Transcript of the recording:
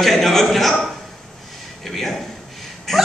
Okay, now open it up. Here we go.